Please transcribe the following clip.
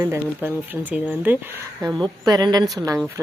இந்தாங்க பாருங்கள் ஃப்ரெண்ட்ஸ், இது வந்து முப்பெரண்டைன்னு சொன்னாங்க.